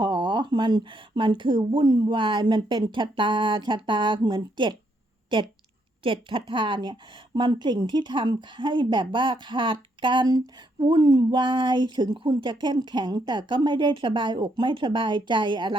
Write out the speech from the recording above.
มันคือวุ่นวาย มันเป็นชะตาชะตาเหมือนเจ็ดคทาเนี่ย มันสิ่งที่ทำให้แบบว่าขาดกันวุ่นวายถึงคุณจะเข้มแข็งแต่ก็ไม่ได้สบายอกไม่สบายใจอะไร